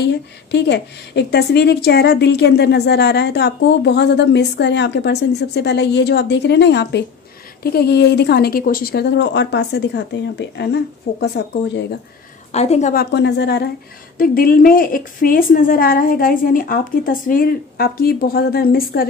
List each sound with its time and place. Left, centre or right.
0.0 s a woman's voice: left
12.5 s a woman's voice: left